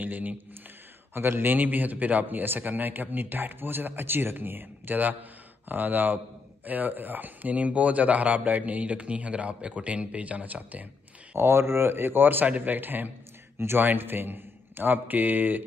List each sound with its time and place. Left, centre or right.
0.0 s a man's voice: right
11.3 s a man's voice: right